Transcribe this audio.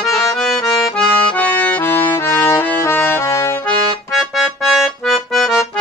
(no speech)